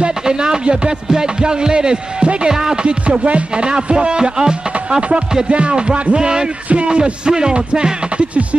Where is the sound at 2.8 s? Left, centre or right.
Right.